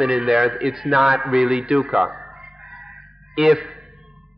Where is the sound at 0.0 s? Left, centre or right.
Centre.